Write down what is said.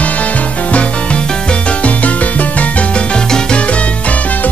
(no speech)